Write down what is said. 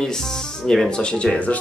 Nie wiem, co się dzieje. Zresztą